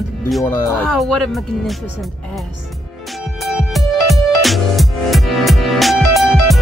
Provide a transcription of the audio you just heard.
Do you wanna? Wow, what a magnificent ass.